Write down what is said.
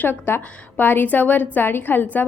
शकता पारीचा वरचा आणि खालचा.